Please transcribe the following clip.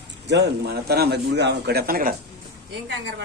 మన తన గుడి కడతాను ఇక్కడ. ఏం కంగారు.